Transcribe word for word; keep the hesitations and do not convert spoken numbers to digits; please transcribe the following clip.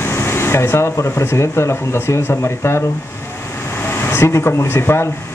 Encabezada por el presidente de la Fundación Samaritano, síndico municipal.